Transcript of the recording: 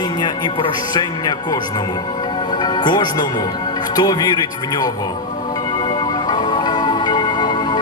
І прощення кожному, кожному, хто вірить в нього.